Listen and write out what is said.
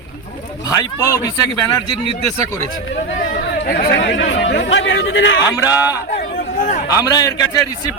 ভাইপো অভিষেক ব্যানার্জির নির্দেশে করেছে। আমরা এর কাছে রিসিপ্ট।